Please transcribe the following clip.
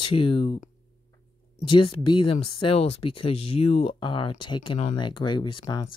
to just be themselves because you are taking on that great responsibility.